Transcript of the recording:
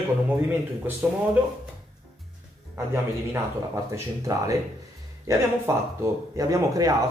Con un movimento in questo modo abbiamo eliminato la parte centrale e abbiamo fatto e abbiamo creato.